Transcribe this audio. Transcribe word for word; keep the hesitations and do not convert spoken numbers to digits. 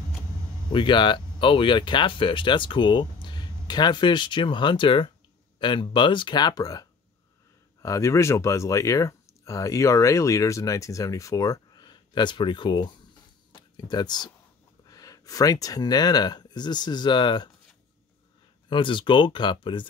We got, oh, we got a catfish. That's cool. Catfish Jim Hunter and Buzz Capra. Uh, the original Buzz Lightyear. Uh, E R A leaders in nineteen seventy-four. That's pretty cool. I think that's Frank Tanana. Is this his, uh, I know it's his Gold Cup, but is